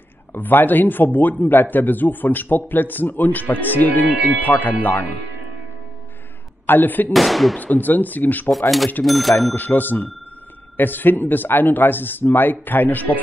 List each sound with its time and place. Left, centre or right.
0.3 s a man's voice: left
6.6 s a man's voice: left
7.1 s speech: centre
7.5 s a man's voice: left
8.5 s speech: centre
9.6 s a man's voice: left